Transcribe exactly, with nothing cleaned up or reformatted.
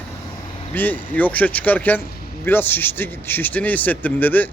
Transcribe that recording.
Bir yokuşa çıkarken biraz şişti, şiştiğini hissettim dedi.